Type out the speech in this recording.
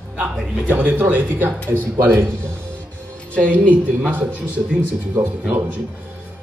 Ah, beh, gli mettiamo dentro l'etica, eh sì, quale etica? C'è il MIT, il Massachusetts Institute of Technology,